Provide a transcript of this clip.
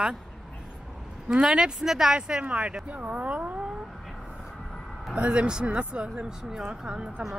Bunların hepsinde derslerim vardı. Ya. Özlemişim, nasıl özlemişim New York'u anlatamam.